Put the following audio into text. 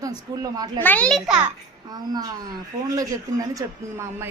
స్కూల్లో మాట్లాడి. మల్లిక. అవునా, ఫోన్లో చెప్పిందని చెప్తుంది మా అమ్మాయి.